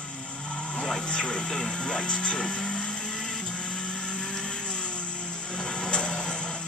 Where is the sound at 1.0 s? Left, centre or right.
Left.